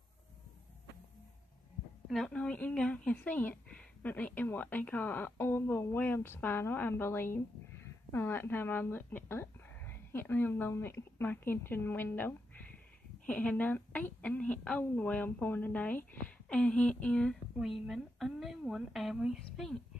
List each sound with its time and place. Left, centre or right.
2.2 s a woman's voice: centre
16.4 s speech: centre
17.6 s a woman's voice: centre